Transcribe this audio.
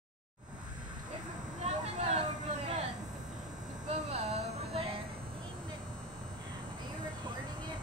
There's a That one goes over there. Bubba's. Bubba over there. What is the thing that Are you recording it?